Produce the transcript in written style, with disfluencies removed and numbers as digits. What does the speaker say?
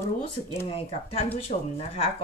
รู้สึกยังไงกับท่านผู้ชมนะคะ